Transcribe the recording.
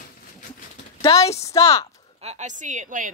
Daddy, stop! I see it laying.